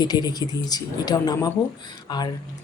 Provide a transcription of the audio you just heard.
কেটে রেখে দিয়েছি, এটাও নামাবো। আর।